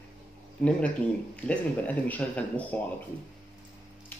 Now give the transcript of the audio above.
نمرة 2، لازم البني آدم يشغل مخه على طول.